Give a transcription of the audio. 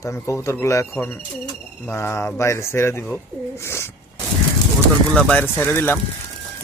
তো আমি কবুতরগুলো এখন বাইরে ছেড়ে দিব। কবুতরগুলো বাইরে ছেড়ে দিলাম।